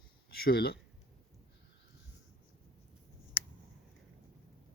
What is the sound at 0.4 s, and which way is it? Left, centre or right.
Speech, left.